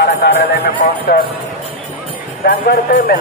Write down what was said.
कार्यालय में पहुंचकर संघर्ष।